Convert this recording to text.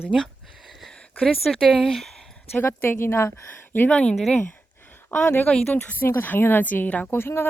그랬을 때 제가댁이나 일반인들이 아, 내가 이 돈 줬으니까 당연하지 라고 생각할.